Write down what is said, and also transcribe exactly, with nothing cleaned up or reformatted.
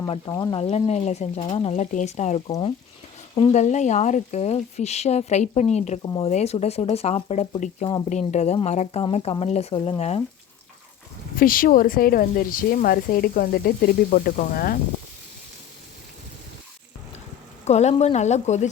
மாட்டோம். நல்லெண்ணெயில் செஞ்சால் தான் நல்லா டேஸ்ட்டாக இருக்கும். உங்களில் யாருக்கு ஃபிஷ்ஷை ஃப்ரை பண்ணிகிட்டு இருக்கும் போதே சுட சுட சாப்பிட பிடிக்கும் அப்படின்றத மறக்காமல் கமெண்டில் சொல்லுங்கள். ஃபிஷ்ஷு ஒரு சைடு வந்துருச்சு, மறு சைடுக்கு வந்துட்டு திருப்பி போட்டுக்கோங்க. குழம்பு நல்லா கொதிச்சு.